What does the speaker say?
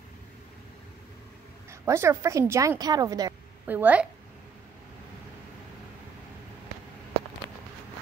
Why is there a freaking giant cat over there? Wait, what?